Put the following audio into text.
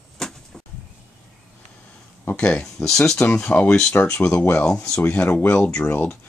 Okay, the system always starts with a well, so we had a well drilled.